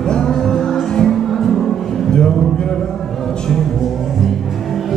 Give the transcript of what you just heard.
Love you don't get around much anymore.